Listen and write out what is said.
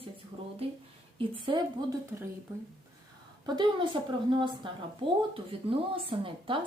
Грудень, і це будуть риби. Подивимося прогноз на роботу, відносини та